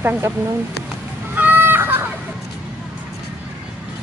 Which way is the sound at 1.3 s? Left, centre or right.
Right.